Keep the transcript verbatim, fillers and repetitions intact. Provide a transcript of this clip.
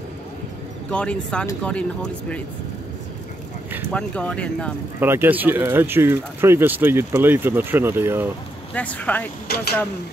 God in Son, God in Holy Spirit. One God and um. But I guess you, had you previously you'd believed in the Trinity, or? That's right, because um.